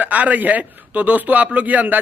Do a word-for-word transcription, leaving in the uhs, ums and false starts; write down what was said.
आ रही है। तो दोस्तों आप लोग ये अंदाजा।